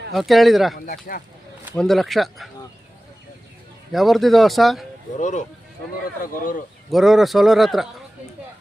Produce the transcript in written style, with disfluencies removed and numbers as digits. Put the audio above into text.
ಅವಕ್ಕೆ ಹೇಳಿದ್ರ? 1 ಲಕ್ಷ. ಯಾವ್ದಿದು ಹೊಸ? ಗೊರೂರು, ಸೋಲೂರು ಹತ್ರ.